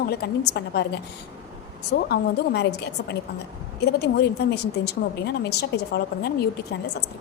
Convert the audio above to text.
அவங்கள கன்வின்ஸ் பண்ண பாருங்கள். ஸோ அவங்க வந்து உங்கள் மேரேஜ்க்கு அக்செப்ட் பண்ணிப்பாங்க. இதை பற்றி மோர் இன்ஃபர்மேஷன் தெரிஞ்சுக்கணும் அப்படின்னா நம்ம இன்ஸ்டா பேஜை ஃபாலோ பண்ணுங்கள், நம்ம யூடியூப் சேனலை சப்ஸ்கிரைப்.